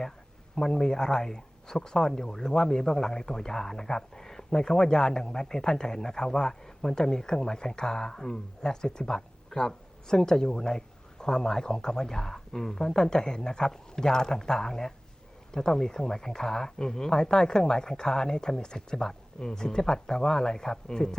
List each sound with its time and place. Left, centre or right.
0.5 s speech: centre